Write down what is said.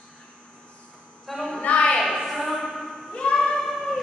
Tunnel. Nice. Tunnel. Yay!